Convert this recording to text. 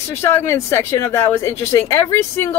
Mr. Stockman's section of that was interesting. Every single